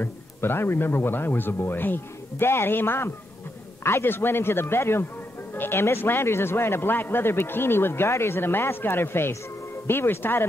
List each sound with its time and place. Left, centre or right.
0.0 s a man's voice: left